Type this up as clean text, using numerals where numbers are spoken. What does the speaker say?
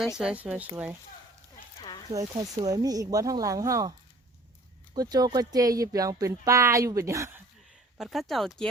วยสวยสวยสวย สวยค่ะสวยมีอีกบ่ทางหลังเฮา กูโจก็เจอยู่เปียงเป็นป้าอยู่เป็นหยัง ปัดเขาเจ้าเจ็บ